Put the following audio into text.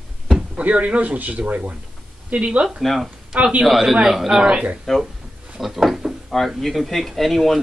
Well, he already knows which is the right one. Did he look? No. No, Oh, he looked away. I didn't know. I didn't All right. Okay. Nope. I looked away. All right, you can pick any one.